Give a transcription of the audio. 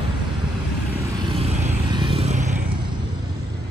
(no speech)